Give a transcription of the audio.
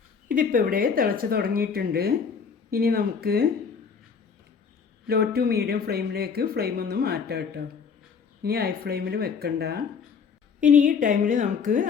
ഇതിപ്പോൾ ഇവിടെ തിളച്ച് തുടങ്ങിയിട്ടുണ്ട്. ഇനി നമുക്ക് law to medium ഫ്ലെയിമിലേക്ക് ഫ്ലെയിം ഒന്ന് മാറ്റാം കേട്ടോ. ഇനി ഹൈ ഫ്ലെയിമിൽ വെക്കണ്ട. ഇനി ഈ ടൈമിൽ നമുക്ക്